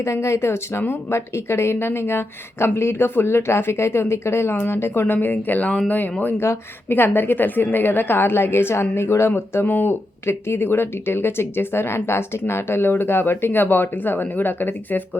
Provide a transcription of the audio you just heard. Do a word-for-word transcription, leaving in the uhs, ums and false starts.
విధంగా అయితే వచ్చినాము. బట్ ఇక్కడ ఏంటంటే ఇంకా కంప్లీట్గా ఫుల్ ట్రాఫిక్ అయితే ఉంది. ఇక్కడ ఎలా ఉందంటే కొండ మీద ఇంకెలా ఉందో ఏమో. ఇంకా మీకు అందరికీ తెలిసిందే కదా, కార్ లగేజ్ అన్నీ కూడా మొత్తము ప్రతిదీ కూడా డీటెయిల్గా చెక్ చేస్తారు. And plastic not allowed కాబట్టి ఇంకా బాటిల్స్ అవన్నీ కూడా అక్కడే తీసేసుకో.